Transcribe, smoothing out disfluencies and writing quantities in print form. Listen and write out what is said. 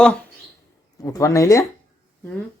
ઉઠવા નહીં લે. હમ.